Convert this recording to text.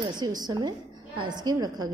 ऐसे उस समय आइसक्रीम रखा गया।